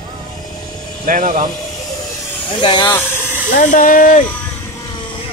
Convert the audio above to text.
靚啊咁，靚定啊，靚定。